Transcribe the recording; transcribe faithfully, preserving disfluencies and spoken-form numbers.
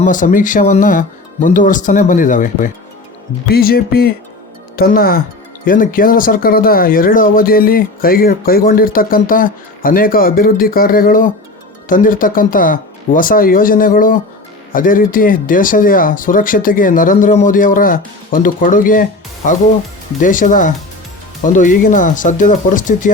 ಸಮೀಕ್ಷೆಯನ್ನು ಮುಂದುವರಿಸ್ತಾನೆ ಬಂದಿದ್ದಾವೆ. B J P ತನ್ನ ಏನು ಕೇಂದ್ರ ಸರ್ಕಾರದ ಎರಡು ಅವಧಿಯಲ್ಲಿ ಕೈಗೆ ಕೈಗೊಂಡಿರ್ತಕ್ಕಂಥ ಅನೇಕ ಅಭಿವೃದ್ಧಿ ಕಾರ್ಯಗಳು, ತಂದಿರತಕ್ಕಂಥ ಹೊಸ ಯೋಜನೆಗಳು, ಅದೇ ರೀತಿ ದೇಶದ ಸುರಕ್ಷತೆಗೆ ನರೇಂದ್ರ ಮೋದಿಯವರ ಒಂದು ಕೊಡುಗೆ ಹಾಗೂ ದೇಶದ ಒಂದು ಈಗಿನ ಸದ್ಯದ ಪರಿಸ್ಥಿತಿಯ.